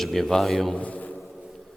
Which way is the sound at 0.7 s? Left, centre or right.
Left.